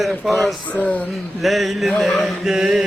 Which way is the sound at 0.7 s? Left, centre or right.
Left.